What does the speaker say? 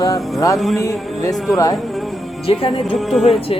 রাঁধুনি রেস্তোরাঁয়, যেখানে যুক্ত হয়েছে।